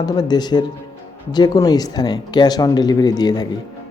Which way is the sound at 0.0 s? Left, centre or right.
Centre.